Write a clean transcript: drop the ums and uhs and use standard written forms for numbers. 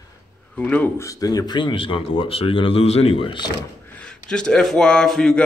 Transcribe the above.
Who knows? Then your premium's gonna go up, so you're gonna lose anyway. So just FYI for you guys.